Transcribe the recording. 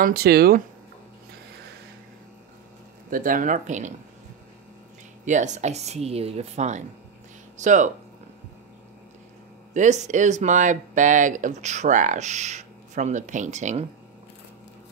To the diamond art painting. Yes, I see you. You're fine. So, this is my bag of trash from the painting.